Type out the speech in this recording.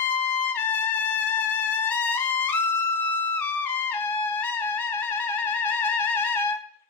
(no speech)